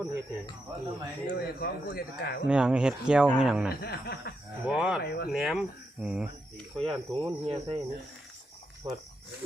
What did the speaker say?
คนเฮ็ดนี่ แม่หยังเฮ็ดแก้วคือหยังน่ะ บ่แหนม เขาย่านถุงมันเหียใส่นี่ พอ